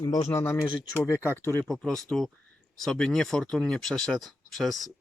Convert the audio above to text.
I można namierzyć człowieka, który po prostu sobie niefortunnie przeszedł przez